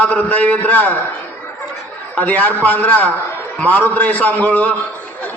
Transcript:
ಆದ್ರೂ ದೈವ ಇದ್ರ ಅದು ಯಾರಪ್ಪ ಅಂದ್ರ ಮಾರುದ್ರಯ್ಯ ಸ್ವಾಮಿಗಳು.